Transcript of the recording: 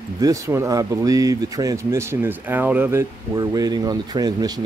This one, I believe the transmission is out of it. We're waiting on the transmission.